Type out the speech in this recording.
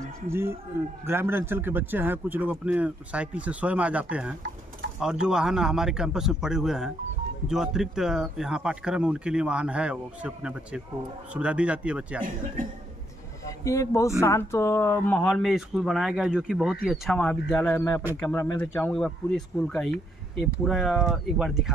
जी, ग्रामीण अंचल के बच्चे हैं, कुछ लोग अपने साइकिल से स्वयं आ जाते हैं और जो वाहन हमारे कैंपस में पड़े हुए हैं, जो अतिरिक्त यहाँ पाठ्यक्रम है उनके लिए वाहन है, वो उससे अपने बच्चे को सुविधा दी जाती है, बच्चे आते जाते हैं। ये एक बहुत शांत माहौल में स्कूल बनाया गया है, जो कि बहुत ही अच्छा महाविद्यालय है। मैं अपने कैमरामैन से चाहूँगा एक बार पूरे स्कूल का ही ये पूरा एक बार दिखा।